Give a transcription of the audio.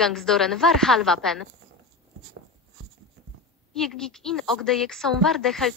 Inngangsdøren var halvåpen. Jeg gikk inn, og det jeg så var det helt.